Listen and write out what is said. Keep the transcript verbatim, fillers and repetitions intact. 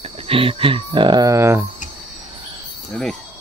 Uh, Rilis.